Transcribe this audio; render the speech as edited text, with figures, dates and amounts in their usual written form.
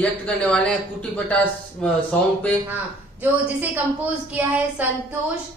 React करने वाले हैं कुटी पटा सॉन्ग पे। हाँ, जो जिसे कंपोज किया है संतोष।